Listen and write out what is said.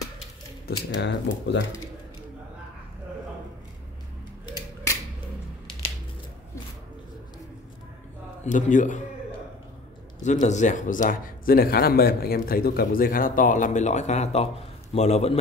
Tôi sẽ bổ ra. Lớp nhựa rất là dẻo và dài. Dây này khá là mềm, anh em thấy tôi cầm cái dây khá là to, 50 lõi khá là to mà nó vẫn mềm.